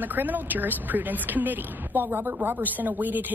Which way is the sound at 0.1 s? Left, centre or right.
Right.